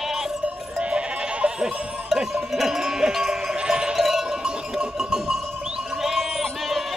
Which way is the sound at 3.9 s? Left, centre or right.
Centre.